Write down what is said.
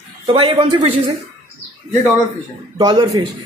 तो भाई ये कौन सी फिश है? ये डॉलर फिश है। Dollar fish.